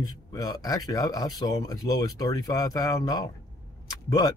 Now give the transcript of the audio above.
Actually, I saw them as low as $35,000. But